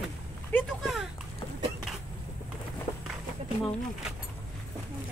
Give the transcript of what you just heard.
Dito ka. Mama.